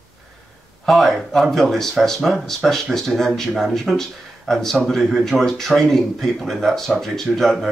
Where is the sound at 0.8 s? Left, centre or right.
Centre.